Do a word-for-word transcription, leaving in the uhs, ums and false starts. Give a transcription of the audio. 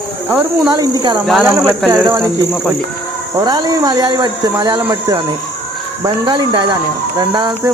അവർ മൂന്നാൾ ഹിന്ദിക്കാരാണ്. മലയാളം പഠിച്ച ഇവിടെ വന്നിട്ട് പള്ളി. ഒരാൾ മലയാളി പഠിച്ച മലയാളം പഠിച്ചതാണ്, ബംഗാളി ഉണ്ടായതാണ്. രണ്ടാമത്തെ.